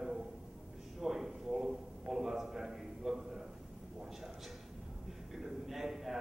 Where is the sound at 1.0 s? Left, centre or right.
Centre.